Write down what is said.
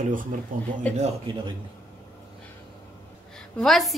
نخليوه يخمر pendant une heure, une heure et demie. Voici.